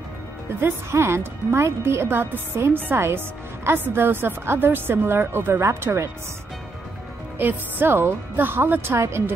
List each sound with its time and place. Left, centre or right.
0.6 s speech: right
7.3 s speech: right
8.9 s speech: right